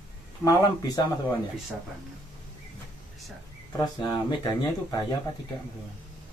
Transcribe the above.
Malam bisa, Mas Wawan, ya? Bisa banget. Bisa. Terus nah, medannya itu bahaya apa tidak, Mas Wawan?